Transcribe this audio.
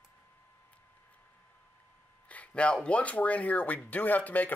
Now, once we're in here, we do have to make a